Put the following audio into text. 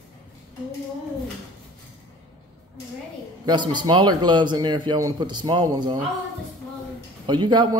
Already. Got some smaller gloves in there if y'all want to put the small ones on. I want the smaller. Oh, you got one?